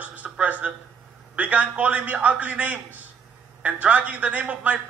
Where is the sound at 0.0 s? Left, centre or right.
Centre.